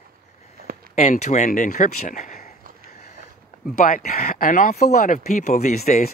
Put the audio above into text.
End-to-end encryption. But an awful lot of people these days